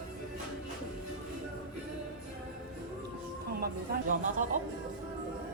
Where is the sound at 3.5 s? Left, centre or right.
Right.